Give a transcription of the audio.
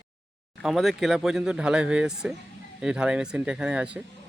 আমাদের কেলা পর্যন্ত ঢালাই হয়ে এসছে। এই ঢালাই মেশিনটা এখানে আছে।